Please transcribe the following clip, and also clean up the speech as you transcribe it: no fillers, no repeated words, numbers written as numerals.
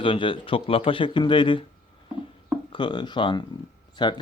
Önce çok lapa şeklindeydi. Şu an sert.